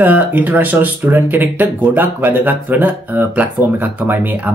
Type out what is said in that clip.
International student කෙනෙක්ට ගොඩක් වැදගත් වන ප්ලැට්ෆෝම් එකක් තමයි මේ.